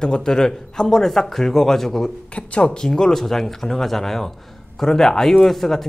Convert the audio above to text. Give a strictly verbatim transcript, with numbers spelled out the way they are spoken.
것들을 한 번에 싹 긁어가지고 캡처 긴 걸로 저장이 가능하잖아요. 그런데 iOS 같은